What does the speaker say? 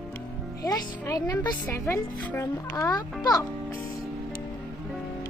Let's find number 7 from our box.